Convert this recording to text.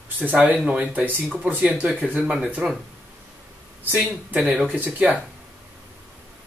Usted sabe el 95% de qué es el magnetrón, sin tenerlo que chequear.